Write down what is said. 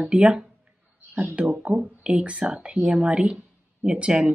दिया और दो को एक साथ, ये हमारी ये चैन।